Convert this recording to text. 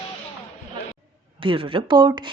Bureau report,